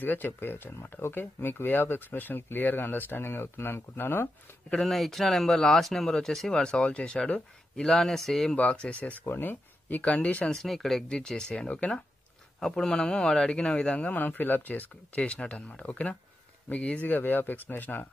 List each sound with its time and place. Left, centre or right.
0.0 s speech: left
4.8 s speech: centre
8.5 s speech: centre
9.2 s speech: left; by 10.5 s centre
10.5 s speech: centre
14.1 s speech: left